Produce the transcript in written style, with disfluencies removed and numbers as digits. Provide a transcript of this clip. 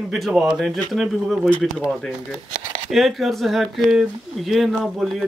भिजवा दें, जितने भी हुए वही भिजवा देंगे। एक अर्ज़ है कि ये ना बोलिए।